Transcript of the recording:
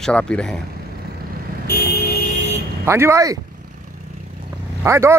शराब पी रहे हैं। हाँ जी भाई, हाँ दोस्त।